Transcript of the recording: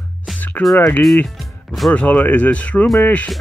Scraggy. Reverse holo is a Shroomish.